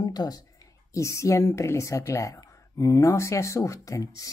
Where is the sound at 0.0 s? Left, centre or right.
Left.